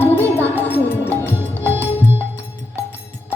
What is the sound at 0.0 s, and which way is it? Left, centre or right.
Music, left.